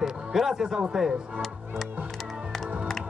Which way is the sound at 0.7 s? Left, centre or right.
Right.